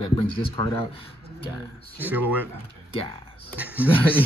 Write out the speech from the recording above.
That brings this card out. Gas. Silhouette. Gas.